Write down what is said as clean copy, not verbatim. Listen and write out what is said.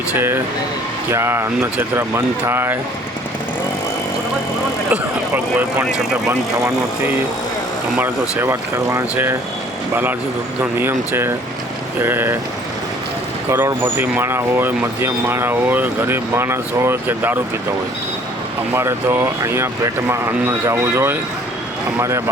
છે કે આ અન્ન ક્ષેત્ર બંધ થાય, પણ કોઈ પણ ક્ષેત્ર બંધ થવાનું નથી. અમારે તો સેવા જ કરવાની છે. બાલાજી ગ્રુપનો નિયમ છે કે કરોડપતિ માણસ હોય, મધ્યમ માણસ હોય, ગરીબ માણસ હોય કે દારૂ પીતો હોય, અમારે તો અહીંયા પેટમાં અન્ન જવું જોઈએ. અમારે.